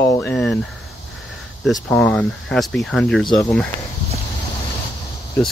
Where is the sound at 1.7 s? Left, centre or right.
Centre.